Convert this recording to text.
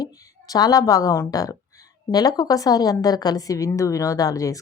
చాలా బాగా ఉంటారు. నెలకొకసారి అందరు కలిసి విందు వినోదాలు చేసుకుంటారు.